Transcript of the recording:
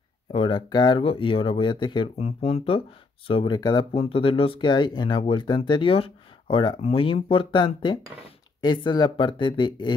Ahora cargo y ahora voy a tejer un punto sobre cada punto de los que hay en la vuelta anterior. Ahora, muy importante, esta es la parte de